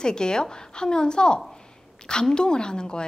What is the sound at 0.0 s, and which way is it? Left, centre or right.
A woman's voice, centre.